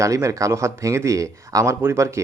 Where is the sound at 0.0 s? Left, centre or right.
Right.